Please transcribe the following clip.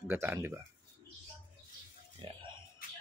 Gataan, di ba? Yan.